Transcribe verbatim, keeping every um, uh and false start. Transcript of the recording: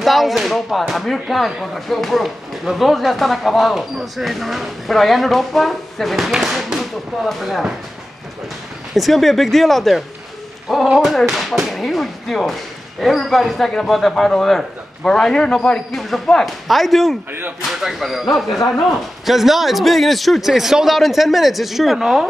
Allá en Europa, Amir Khan contra Kell Brook. Los dos ya están acabados. No sé, no. Pero allá en Europa se vendió en diez minutos toda la pelea. It's gonna be a big deal out there. Oh, over there is a fucking huge deal. Everybody's talking about that fight over there. But right here, nobody gives a fuck. I do. How do you know people are talking about it? No, because I know. Because no, it's big and it's true. It's sold out in ten minutes. It's true. No.